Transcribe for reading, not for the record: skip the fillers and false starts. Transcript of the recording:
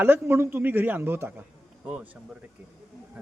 पालक म्हणून तुम्ही घरी अनुभवता का? हो, 100%.